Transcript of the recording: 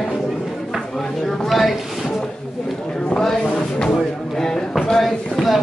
Your right, and it's right, your left.